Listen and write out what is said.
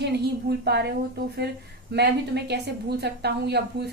नहीं भूल पा रहे हो तो फिर मैं भी तुम्हें कैसे भूल सकता हूँ या भूल।